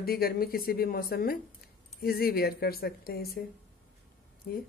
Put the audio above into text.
सर्दी गर्मी किसी भी मौसम में इजी वेयर कर सकते हैं इसे। ये।